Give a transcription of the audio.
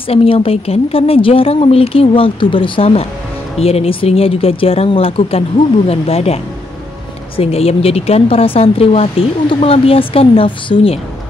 SM menyampaikan karena jarang memiliki waktu bersama, ia dan istrinya juga jarang melakukan hubungan badan. Sehingga ia menjadikan para santriwati untuk melampiaskan nafsunya.